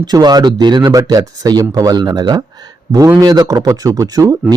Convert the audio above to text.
వాడు దేనిని బట్టి అతిశయింపవలనగా భూమి మీద కృప చూపుచు.